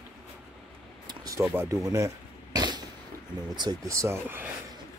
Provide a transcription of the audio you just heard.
Start by doing that, and then we'll take this out.